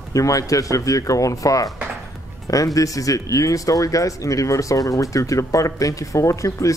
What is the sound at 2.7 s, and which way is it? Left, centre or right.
Speech, left.